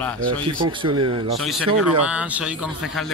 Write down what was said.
Qui fonctionne? Soy Sergio Román, soy concejal de